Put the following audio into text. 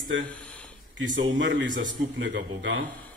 Ki so umrli za skupnega Boga.